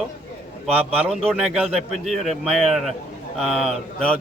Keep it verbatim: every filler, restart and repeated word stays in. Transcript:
బ- బలవంతుడు నెగ్గాలి తప్పించి రే- మై- ఆ, ద-